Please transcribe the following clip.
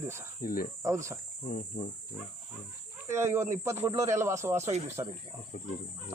Sir. ಇಲ್ಲಿ? ಹೌದು sir. ಹ್ಞೂ ಹ್ಞೂ ಹ್ಞೂ ಈಗ ಒಂದು 20 ಗುಡ್ಲೂರು ಎಲ್ಲ ವಾಸವಾಗಿದ್ದೀವಿ ಸರ್ ಇಲ್ಲಿ.